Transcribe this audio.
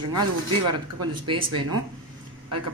அது உப்பி வரதுக்கு கொஞ்சம் ஸ்பேஸ் வேணும். அதுக்கப்புறம்.